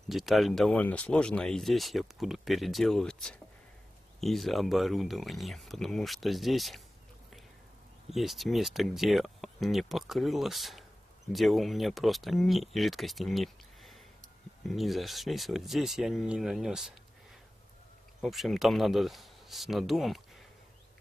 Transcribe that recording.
Деталь довольно сложная, и здесь я буду переделывать из оборудования, потому что здесь есть место, где не покрылось, где у меня просто жидкости не зашлись. Вот здесь я не нанес. В общем, там надо с наддувом.